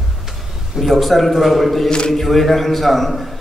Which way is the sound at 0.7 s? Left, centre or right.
Centre.